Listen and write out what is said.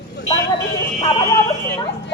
বাংলাদেশের সাভারে অবস্থিত।